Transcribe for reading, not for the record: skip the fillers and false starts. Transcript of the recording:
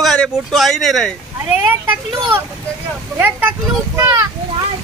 अरे बोट तो आ ही नहीं रहे. अरे टकलू, ये टकलू, उठना.